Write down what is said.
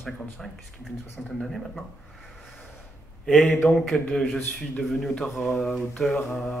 55, ce qui me fait une soixantaine d'années maintenant. Et donc je suis devenu auteur.